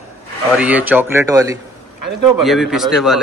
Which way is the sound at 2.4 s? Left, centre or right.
Centre.